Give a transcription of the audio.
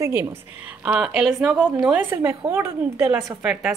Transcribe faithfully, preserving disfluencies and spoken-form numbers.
Seguimos. Uh, el Snuggle no es el mejor de las ofertas.